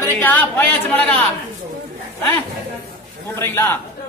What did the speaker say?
போயாச்சு மிளகா. கூப்பிடுறீங்களா?